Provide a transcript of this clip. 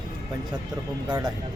75 home guard आहेत.